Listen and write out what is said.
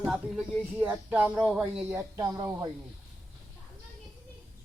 নাপি লগিয়েছি, একটা আমরাও পাই নাই, একটা আমরাও পাই নাই।